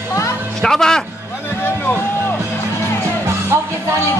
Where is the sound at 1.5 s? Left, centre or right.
Left.